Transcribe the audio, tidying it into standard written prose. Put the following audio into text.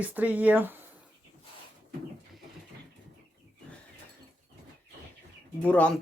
Пристрій є. Буран.